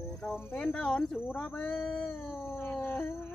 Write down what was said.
đom bến đón sú đó bơ.